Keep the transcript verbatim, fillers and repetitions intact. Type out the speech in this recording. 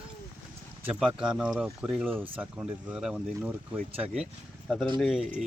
ಜಬ್ಬಾ ಖಾನ್ ಅವರ ಕುರಿಗಳು ಸಾಕೊಂಡಿದ್ದಾರೆ ಒಂದು ಇನ್ನೂರಕ್ಕೂ ಹೆಚ್ಚಾಗಿ. ಅದರಲ್ಲಿ.